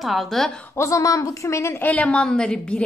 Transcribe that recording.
Aldı. O zaman bu kümenin elemanları 1'e.